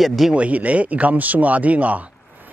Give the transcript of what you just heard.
Et ding uh ahihleh i gam sunga dinga.